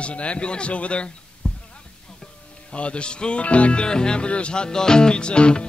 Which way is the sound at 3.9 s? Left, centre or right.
Left.